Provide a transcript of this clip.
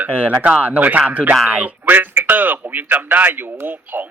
เออ แล้วก็ No Time to Die Spectre ผมยังจำได้อยู่ของ